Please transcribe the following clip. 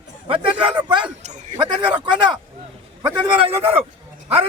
18,000 రూపాయలు, 18,000 100, 18,500. 6.